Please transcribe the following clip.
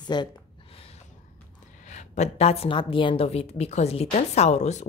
But that's not the end of it, because little Saurus